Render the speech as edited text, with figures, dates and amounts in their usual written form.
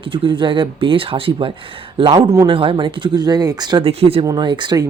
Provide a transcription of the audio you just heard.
কিছু কিছু জায়গায় বেশ হাসি পায়, লাউড মনে হয়, মানে কিছু কিছু জায়গায় এক্সট্রা দেখিয়েছে মনে হয়, এক্সট্রা।